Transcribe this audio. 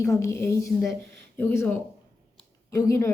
각이 H인데 여기서 여기를.